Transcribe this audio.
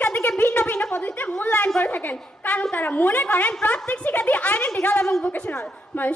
শিক্ষার্থীকে ভিন্ন ভিন্ন পদ্ধতিতে মূল্যায়ন করে থাকেন, কারণ তারা মনে করেন প্রত্যেক শিক্ষার্থী আইডেন্টিক্যাল এবং ভোকেশনাল। মানে।